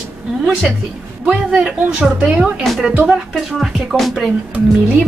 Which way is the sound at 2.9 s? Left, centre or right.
Right.